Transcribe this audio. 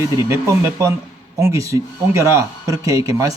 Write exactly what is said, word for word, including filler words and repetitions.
저희들이 몇 번 몇 번 옮길 수 옮겨라 그렇게 이렇게 말씀.